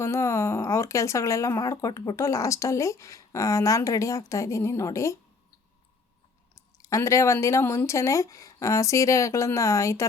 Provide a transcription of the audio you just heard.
ಅವ್ರ ಕೆಲಸಗಳೆಲ್ಲ ಮಾಡಿಕೊಟ್ಬಿಟ್ಟು ಲಾಸ್ಟಲ್ಲಿ ನಾನು ರೆಡಿ ಆಗ್ತಾಯಿದ್ದೀನಿ ನೋಡಿ. ಅಂದರೆ ಒಂದಿನ ಮುಂಚೆನೇ ಸೀರೆಗಳನ್ನು ಈ ಥರ.